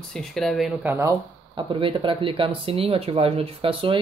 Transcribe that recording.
Se inscreve aí no canal, aproveita para clicar no sininho, ativar as notificações.